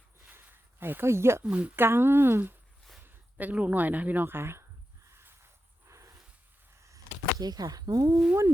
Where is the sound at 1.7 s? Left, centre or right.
Right.